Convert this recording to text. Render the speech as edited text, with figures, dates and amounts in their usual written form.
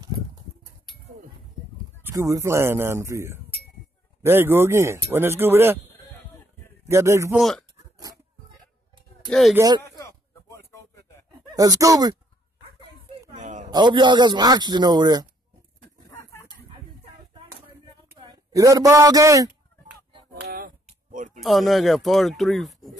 Scooby flying down the field. There you go again. Wasn't that Scooby there? Got the extra point? Yeah, you got it. That's Scooby. I hope y'all got some oxygen over there. Is that the ball game? Oh, no, I got 43.